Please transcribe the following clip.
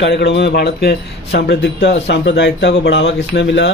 कार्यक्रमों में भारत के सांप्रदायिकता को बढ़ावा किसने मिला?